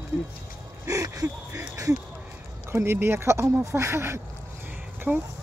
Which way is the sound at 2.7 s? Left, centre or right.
Right.